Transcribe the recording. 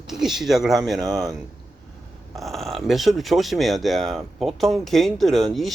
꺾이기 시작을 하면은 매수를 조심해야 돼. 보통 개인들은